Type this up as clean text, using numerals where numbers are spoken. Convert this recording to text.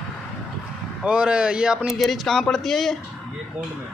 और ये अपनी गैरेज कहाँ पड़ती है? ये कोंड में।